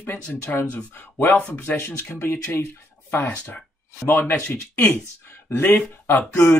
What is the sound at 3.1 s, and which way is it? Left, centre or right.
Speech, left.